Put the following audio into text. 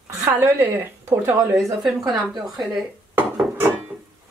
خلال پرتقال رو اضافه می‌کنم داخل.